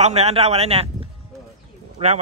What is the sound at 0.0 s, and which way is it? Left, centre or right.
Speech, right.